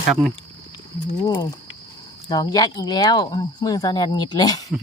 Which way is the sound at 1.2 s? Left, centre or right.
Centre.